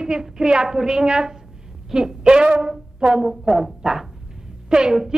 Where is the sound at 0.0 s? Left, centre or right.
Right.